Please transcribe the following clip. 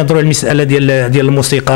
نهضروا على المسألة ديال الموسيقى.